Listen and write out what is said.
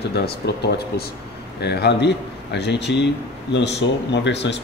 Das protótipos Rally, a gente lançou uma versão